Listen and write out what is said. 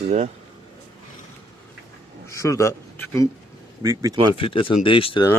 Size. Şurada tüpün büyük bir ihtimal filtresini değiştiren.